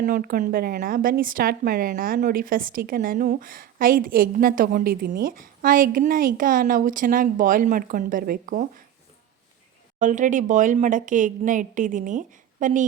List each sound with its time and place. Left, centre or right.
0.0 s speech: right
10.0 s speech: right